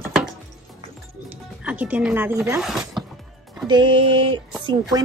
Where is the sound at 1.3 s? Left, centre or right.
Centre.